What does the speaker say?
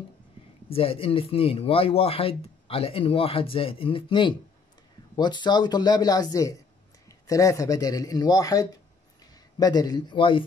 زائد N 2 Y 1 على N 1 زائد N 2، وتساوي طلاب الأعزاء 3 بدل ال N 1 بدل ال Y.